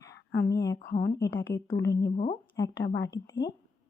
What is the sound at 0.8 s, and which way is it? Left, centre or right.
Speech, left.